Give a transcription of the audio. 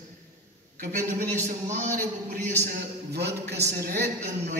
că pentru mine este o mare bucurie să văd că se reînnoiește.